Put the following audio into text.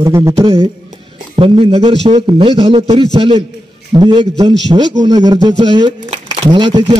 वर्ग मित्र आहे, पण मी नगरसेवक नाही झालो तरी चालेल, मी एक जनसेवक होणं गरजेचं आहे. मला त्याची.